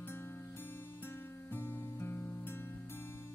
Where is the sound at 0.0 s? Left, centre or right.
Left.